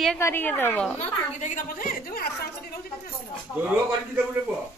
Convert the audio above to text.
ଇଏ କରିକି ଦବ। ଦୋରୁଅ କରିକି ଦେବୁ ରେ ପୁଅ।